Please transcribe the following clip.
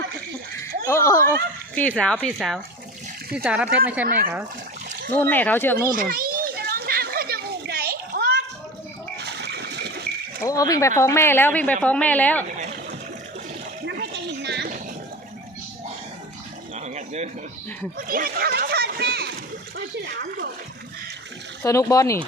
โอ้โอ้โอ้พี่สาวพี่สาว พี่สาวน้ำเพชรไม่ใช่แม่เขา นู่นแม่เขาเชือกนู่นนู่น จะลองน้ำเข้าจมูกไหน โอ้โอ้วิ่งไปฟ้องแม่แล้ววิ่งไปฟ้องแม่แล้ว น้ำเพชรจะเห็นน้ำ เมื่อกี้มันทำให้ชนแม่ ปลาฉลามบอก สนุกบอลนี่